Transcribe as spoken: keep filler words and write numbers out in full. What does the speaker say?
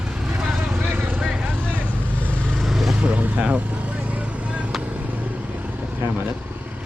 รองเท้า ข้ามมาแล้ว